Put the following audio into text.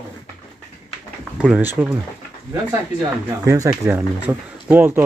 Puli nechi pul buni? Bu ham 8,5 kam. Bu ham 8,5 million so'm. Bu 6.